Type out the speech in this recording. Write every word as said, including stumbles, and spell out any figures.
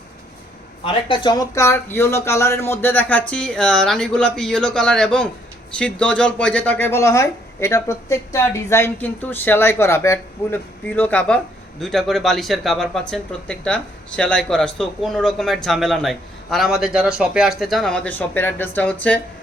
আরেকটা চমৎকার ইয়েলো কালারের মধ্যে দেখাচ্ছি, আহ, রানী গোলাপি ইয়েলো কালার এবং সিদ্ধ জলপাই যেটাকে বলা হয়। এটা প্রত্যেকটা ডিজাইন কিন্তু সেলাই করা। Bat pillow cover, দুইটা করে বালিশের কাভার পাচ্ছেন, প্রত্যেকটা সেলাই করা। সো কোনো রকমের ঝামেলা নাই। আর আমাদের যারা শপে আসতে চান, আমাদের শপের অ্যাড্রেসটা হচ্ছে।